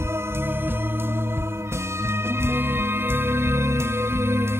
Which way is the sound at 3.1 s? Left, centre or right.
Right.